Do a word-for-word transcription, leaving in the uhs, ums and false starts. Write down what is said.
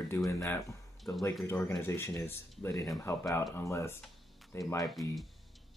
Doing that. The Lakers organization is letting him help out unless they might be.